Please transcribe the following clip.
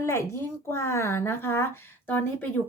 แหละยิ่งกว่านะคะ ตอนนี้ไปอยู่